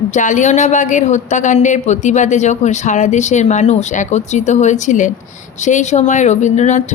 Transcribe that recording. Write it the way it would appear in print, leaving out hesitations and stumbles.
জালিয়ানওয়ালাবাগের হত্যাকাণ্ডের প্রতিবাদে যখন সারা দেশের মানুষ একত্রিত হয়েছিলেন, সেই সময় রবীন্দ্রনাথ।